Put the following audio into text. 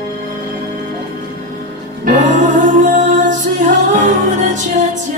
我最后的倔强。